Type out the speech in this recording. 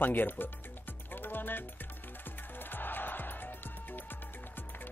பங்கேற்பு.